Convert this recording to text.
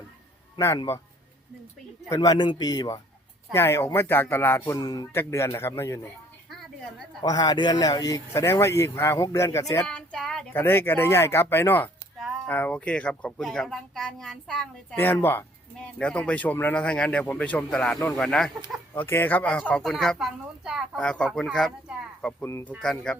นานบ่ 1 ปีจ้ะ เพิ่นว่า1 ปีบ่ย้ายออกมาจากตลาดพุ่นจักเดือนแล้วครับมาอยู่นี่ 5 เดือนแล้วจ้ะ อ๋อ5 เดือนแล้วอีกแสดงว่าอีก5-6 เดือนก็เสร็จ ไม่นานจ้าเดี๋ยว ก็ได้ย้ายกลับไปเนาะ จ้า โอเคครับขอบคุณครับ ใหญ่อลังการงานสร้างเลยจ้า แม่นบ่ แม่น เดี๋ยวต้องไปชมแล้วนะถ้างั้นเดี๋ยวผมไปชมตลาดโน่นก่อนนะโอเคครับขอบคุณครับ ฝั่งนู้นจ้า ขอบคุณครับ จ้า ขอบคุณทุกท่านครับ